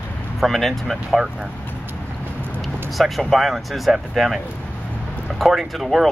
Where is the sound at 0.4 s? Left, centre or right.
Centre.